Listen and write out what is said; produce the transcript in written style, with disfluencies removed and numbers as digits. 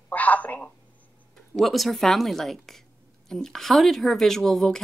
Were happening. What was her family like? And how did her visual vocabulary